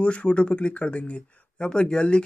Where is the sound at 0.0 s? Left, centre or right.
Left.